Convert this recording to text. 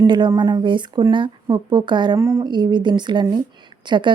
ఇందులో మనం వేసుకున్న ఉప్పు, కారం ఇవి దినుసులన్నీ చక్కగా.